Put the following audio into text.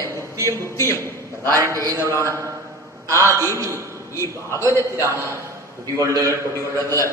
ബുദ്ധിയും ബുദ്ധിയും പ്രദാനം ചെയ്യുന്നവളാണ്. ആ ദേവി ഈ ഭാഗവതത്തിലാണ് കുടികൊള്ളുന്നത്.